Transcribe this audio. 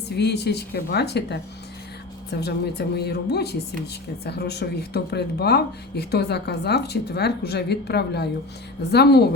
Свічечки, бачите? Це мої робочі свічки, це грошові. Хто придбав і хто заказав, в четвер вже відправляю. Замовив.